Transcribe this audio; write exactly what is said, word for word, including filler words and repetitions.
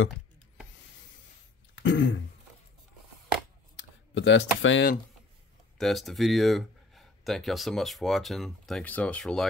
But that's the fan. That's the video. Thank y'all so much for watching. Thank you so much for liking.